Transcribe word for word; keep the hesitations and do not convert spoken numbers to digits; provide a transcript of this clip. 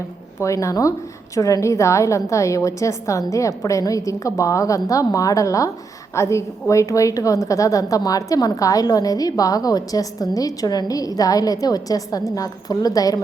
పోయినాను. చూడండి, ఇది ఆయిల్ అంతా వచ్చేస్తుంది అప్పుడేను. ఇది ఇంకా బాగా అంతా మాడల్లా, అది వైట్ వైట్గా ఉంది కదా, అదంతా మాడితే మనకు ఆయిల్ అనేది బాగా వచ్చేస్తుంది. చూడండి, ఇది ఆయిల్ అయితే వచ్చేస్తుంది. నాకు ఫుల్ ధైర్యం.